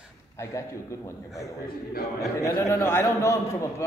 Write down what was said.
I got you a good one here, by the way. Okay, no. I don't know him from a